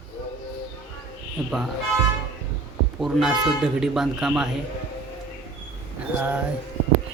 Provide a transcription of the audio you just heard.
हे पहा, पूर्ण असं दगडी बांधकाम आहे.